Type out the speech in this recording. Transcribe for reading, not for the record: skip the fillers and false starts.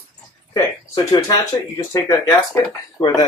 Okay, so to attach it, you just take that gasket, or